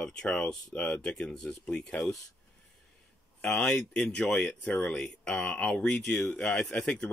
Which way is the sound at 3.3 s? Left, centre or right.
Centre.